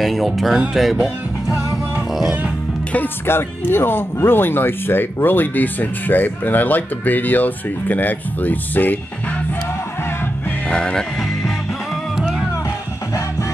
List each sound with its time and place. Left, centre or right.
0.0 s speech: centre
3.3 s speech: left
10.7 s speech: centre
12.2 s music: centre